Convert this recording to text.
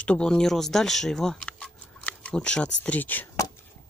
Чтобы он не рос дальше, его лучше отстричь.